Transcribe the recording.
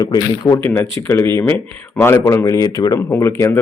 Nicotine நச்சுக்கழிவையுமே வாழைப்பழம் வெளியேற்றிவிடும். உங்களுக்கு எந்த